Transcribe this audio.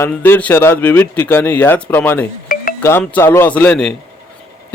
नांदेड शहरात विविध ठिकाणी याचप्रमाणे काम चालू असल्याने.